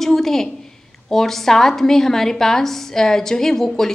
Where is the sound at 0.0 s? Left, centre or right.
Centre.